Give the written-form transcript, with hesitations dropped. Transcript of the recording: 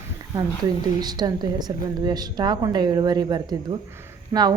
ಅಂತೂ ಇಂತೂ ಇಷ್ಟಂತೂ ಹೆಸರು ಬಂದವು. ಎಷ್ಟಾಕೊಂಡ ಇಳುವರಿ ಬರ್ತಿದ್ವು. ನಾವು.